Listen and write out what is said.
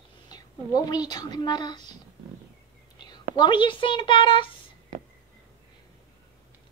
What were you talking about us? What were you saying about us?